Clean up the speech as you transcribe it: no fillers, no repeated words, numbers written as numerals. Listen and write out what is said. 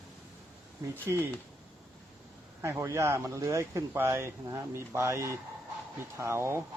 มีที่ ให้โฮย่ามันเลื้อยขึ้นไปนะฮะมีใบ มีเถา